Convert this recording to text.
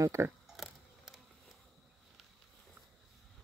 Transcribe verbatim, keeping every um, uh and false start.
Ochre.